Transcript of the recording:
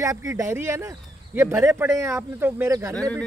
आपकी डायरी है ना, ये भरे पड़े हैं, आपने तो मेरे घर में भी।